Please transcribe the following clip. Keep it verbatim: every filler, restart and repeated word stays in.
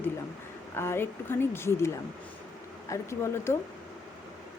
দিলাম, আর একটুখানি ঘি দিলাম। আর কি বলো তো।